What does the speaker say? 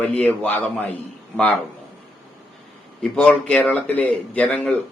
വലിയ വാദമായി മാറുന്നു. ഇപ്പോൾ കേരളത്തിലെ ജനങ്ങൾ